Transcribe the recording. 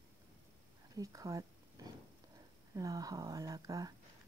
พี่คอส รอหอแล้วก็